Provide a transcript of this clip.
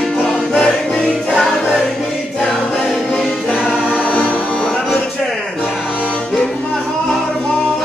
On letting me down, letting me down, letting me down. We'll have another chance. In my heart of hearts.